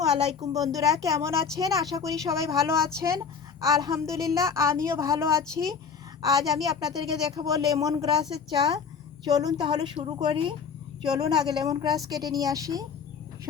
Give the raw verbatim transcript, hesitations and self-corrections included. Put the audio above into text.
আলাইকুম বন্ধুরা, কেমন আছেন? আশা করি সবাই ভালো আছেন। আলহামদুলিল্লাহ, আমিও ভালো আছি। আজ আমি আপনাদেরকে দেখাবো লেমন গ্রাসের চা। চলুন তাহলে শুরু করি। চলুন আগে লেমন গ্রাস কেটে নিয়ে আসি।